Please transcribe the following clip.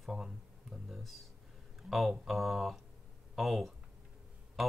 Fun than this. Oh, oh.